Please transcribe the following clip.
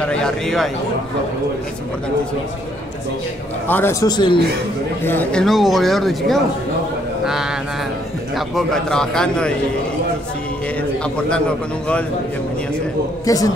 Ahí arriba y es importantísimo. Ahora sos el nuevo goleador de Chicago. Nada, nada, de a poco trabajando y si es aportando con un gol, bienvenido sea. ¿Qué